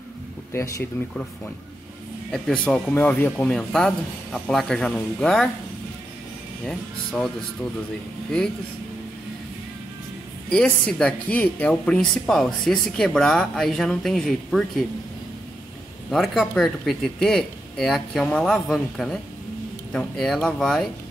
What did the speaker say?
O teste aí do microfone. É, pessoal, como eu havia comentado, a placa já no lugar, né? Soldas todas aí feitas. Esse daqui é o principal. Se esse quebrar, aí já não tem jeito. Por quê? Na hora que eu aperto o PTT, aqui é uma alavanca, né? Então ela vai